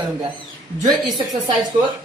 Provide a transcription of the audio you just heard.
करूंगा। जो इस एक्सरसाइज को।